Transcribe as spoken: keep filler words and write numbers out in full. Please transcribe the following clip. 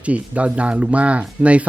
จิ ดอนนารุม่าใน